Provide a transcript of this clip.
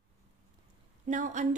Now under